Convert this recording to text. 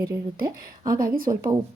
ಇರುತ್ತೆ. ಹಾಗಾಗಿ ಸ್ವಲ್ಪ ಉಪ್ಪು.